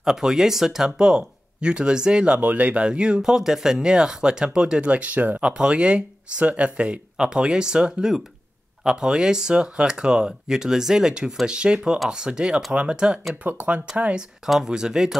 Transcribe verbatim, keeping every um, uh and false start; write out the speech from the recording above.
Appuyez sur Tempo. Utilisez la mot-clé value pour définir le tempo de lecture. Appuyez sur F huit. Appuyez sur Loop. Appuyez sur Record. Utilisez les deux fléchés pour accéder aux paramètres input quantize quand vous avez de.